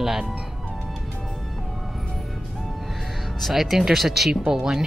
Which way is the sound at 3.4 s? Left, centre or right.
Centre.